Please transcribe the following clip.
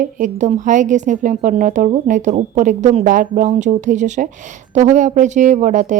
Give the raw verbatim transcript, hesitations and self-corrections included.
એકદમ હાઈ ગેસની ફ્લેમ પર ન તળવું, નહીંતર ઉપર એકદમ ડાર્ક બ્રાઉન જેવું થઈ જશે. તો હવે આપણે જે વડા તૈયાર.